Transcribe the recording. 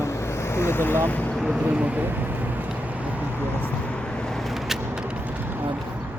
তুলে ধরলাম রোদ্রের মধ্যে, দেখুন কি অবস্থা। আর।